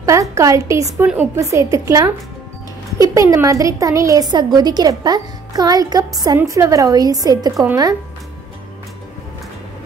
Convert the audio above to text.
இப்போ 1/4 டீஸ்பூன் உப்பு சேர்த்துக்கலாம். இப்போ இந்த மாதிரி தண்ணி லேசாக கொதிக்கிறப்ப 1/4 cup sunflower oil சேர்த்துக்கோங்க.